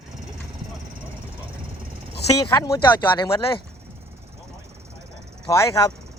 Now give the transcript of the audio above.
สี่คันหมูเจ้าจอดให้หมดเลย ถอยครับ